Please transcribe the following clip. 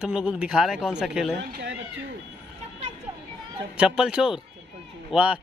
तुम लोगों को दिखा रहे हैं कौन सा खेल है? चप्पल चोर। वाह।